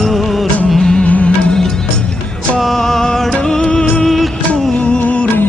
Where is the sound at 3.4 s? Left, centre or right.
Left.